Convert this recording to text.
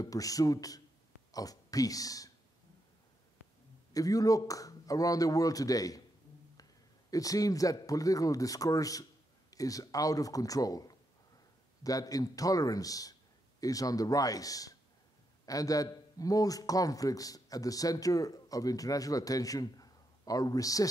The pursuit of peace. If you look around the world today, it seems that political discourse is out of control, that intolerance is on the rise, and that most conflicts at the center of international attention are resisted.